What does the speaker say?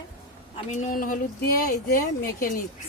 আমি নুন হলুদ দিয়ে এই যে মেখে নিচ্ছি।